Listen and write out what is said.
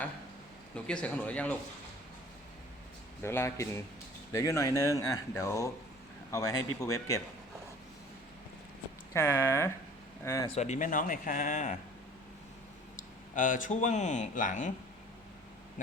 หนูกินเสร็จของหนูแล้วยังลูก เดี๋ยวลากินเหลืออยู่หน่อยนึงอ่ะเดี๋ยวเอาไว้ให้พี่ปูเวฟเก็บ ค่ะสวัสดีแม่น้องหน่อยค่ะช่วงหลัง